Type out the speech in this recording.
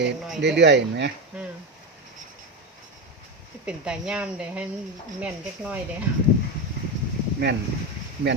เรื่อยๆ แหม สิเป็นตายามได้ให้มันแม่นจักหน่อยเด้ แม่น แม่น